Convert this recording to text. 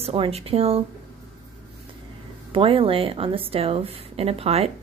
Orange peel, boil it on the stove in a pot.